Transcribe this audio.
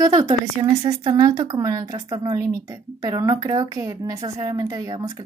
De autolesiones es tan alto como en el trastorno límite, pero no creo que necesariamente digamos que el